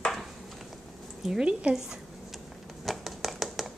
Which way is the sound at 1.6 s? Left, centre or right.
Centre.